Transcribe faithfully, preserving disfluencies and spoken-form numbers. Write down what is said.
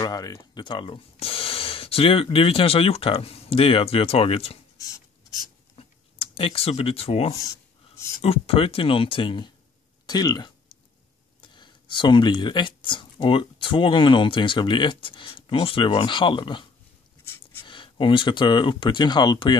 Det här i detalj då. Så det, det vi kanske har gjort här, det är att vi har tagit x upphöjt till två upphöjt till någonting till som blir ett. Och två gånger någonting ska bli ett. Då måste det vara en halv. Om vi ska ta upphöjt till en halv på.